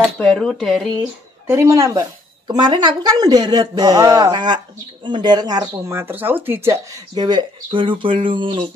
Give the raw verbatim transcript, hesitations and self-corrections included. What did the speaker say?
Baru dari dari mana, Mbak? Kemarin aku kan mendarat, Mbak. Oh. Nah, mendarat ngarep omah, terus aku dijak gawe bolu-bolu ngono.